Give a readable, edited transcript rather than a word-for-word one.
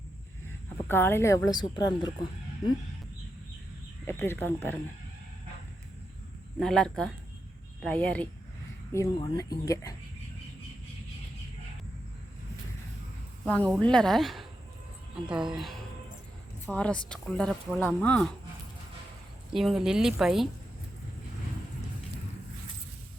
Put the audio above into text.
அப்போ காலையில் எவ்வளோ சூப்பராக இருந்திருக்கும். எப்படி இருக்காங்க பாருங்கள். நல்லா இருக்கா? ரயாரி இவங்க ஒன்று இங்கே. வாங்க உள்ளர அந்த ஃபாரஸ்ட்குள்ளர போகலாமா? இவங்க லில்லி பை.